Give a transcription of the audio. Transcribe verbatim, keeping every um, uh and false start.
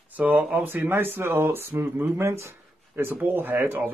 So obviously a nice little smooth movement. It's a ball head, obviously.